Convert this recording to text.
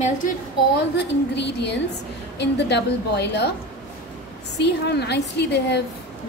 Melted all the ingredients in the double boiler. See how nicely they have